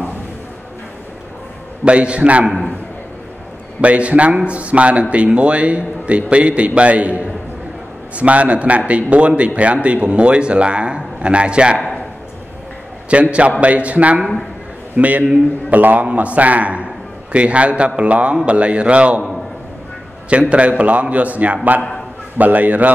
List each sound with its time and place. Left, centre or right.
1.9 s a man's voice: right
3.8 s a man's voice: right
13.1 s a man's voice: right
20.2 s a man's voice: right